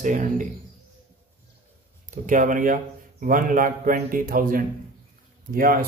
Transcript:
AND। तो क्या बन गया 1,20,000, या।